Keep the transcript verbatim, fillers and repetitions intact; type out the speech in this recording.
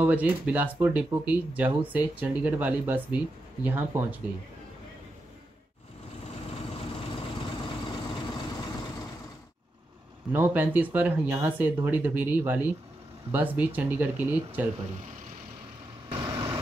बजे बिलासपुर डिपो की जाहू से चंडीगढ़ वाली बस भी यहां पहुंच गई। नौ पैंतीस पर यहां से धोड़ी धबीरी वाली बस भी चंडीगढ़ के लिए चल पड़ी।